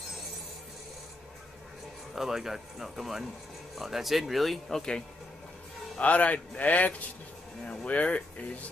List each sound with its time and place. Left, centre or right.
2.1 s speech: centre
5.9 s a man's voice: left